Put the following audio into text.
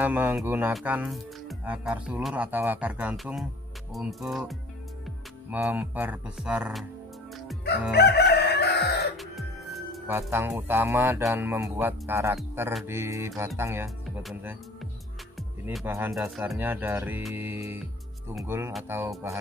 Menggunakan akar sulur atau akar gantung untuk memperbesar batang utama dan membuat karakter di batang ya sahabat bonsai. Ini bahan dasarnya dari tunggul atau bahan.